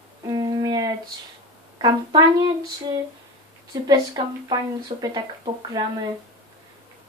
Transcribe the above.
Mieć kampanię, czy bez kampanii sobie tak pogramy.